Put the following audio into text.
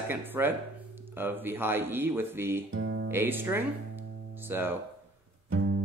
Second fret of the high E with the A string. So.